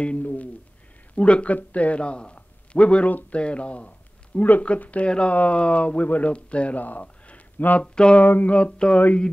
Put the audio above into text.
Uraka te rā, wewero te rā, uraka te rā, wewero te rā, ngā tāngata i.